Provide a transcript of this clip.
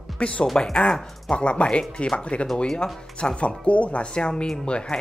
Pixel 7a hoặc là 7 thì bạn có thể kết nối sản phẩm cũ là Xiaomi 12S.